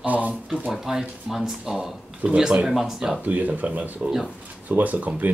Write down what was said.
2.5 months, 2 years and 5 months. Yeah. 2 years and 5 months old. Yeah. So what's the complaint?